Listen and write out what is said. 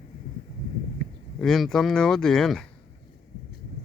Він там не один.